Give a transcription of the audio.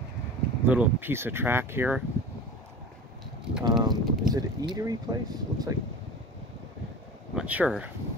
Little piece of track here. Is it an eatery place? Looks like, I'm not sure.